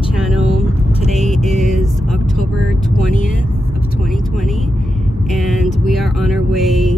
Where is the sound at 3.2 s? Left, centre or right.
Left.